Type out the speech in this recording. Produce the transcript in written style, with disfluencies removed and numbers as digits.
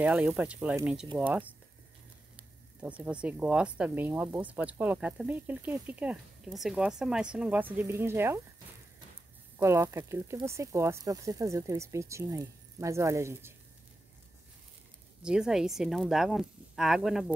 Eu particularmente gosto. Então, se você gosta bem uma boa, você pode colocar também aquilo que você gosta mais. Se não gosta de berinjela, coloca aquilo que você gosta pra você fazer o teu espetinho aí. Mas olha, gente, diz aí se não dava água na boca.